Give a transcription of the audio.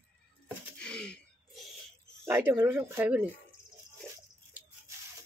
কাইটা ভালো সব খাই বলি।